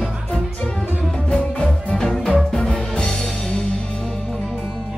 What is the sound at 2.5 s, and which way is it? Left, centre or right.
Music, centre.